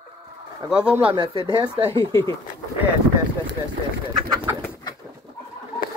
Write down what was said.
Agora vamos lá, minha filha. Desce daí. Desce, desce, desce, desce, desce, desce, desce, desce.